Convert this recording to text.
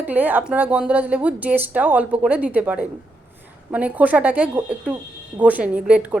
থাকলে আপনারা গন্ধরাজ লেবুর জেসটাও অল্প করে দিতে পারেন, মানে খোসাটাকে একটু ঘষে নিয়ে গ্রেট করে।